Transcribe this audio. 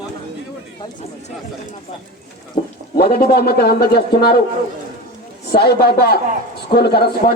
మొదటి బహుమతిని అందజేస్తున్నారు సాయిబాబా స్కూల్ కరస్పాండెంట్.